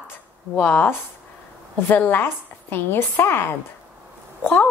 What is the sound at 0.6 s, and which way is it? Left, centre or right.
Speech, left.